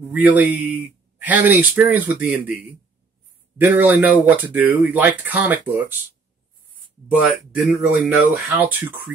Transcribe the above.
really have any experience with D&D, didn't really know what to do. He liked comic books, but didn't really know how to